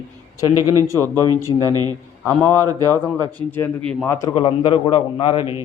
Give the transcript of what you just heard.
చండిక నుంచి ఉద్భవించిందని, అమ్మవారు దేవతలను రక్షించేందుకు ఈ మాతృకలందరూ కూడా ఉన్నారని.